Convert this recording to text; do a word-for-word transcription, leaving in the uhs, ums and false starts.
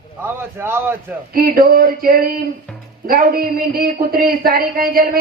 आवच आवच. की ढोर, चेळी, गावडी, मेंढी, कुत्री सारी काही जन्मे.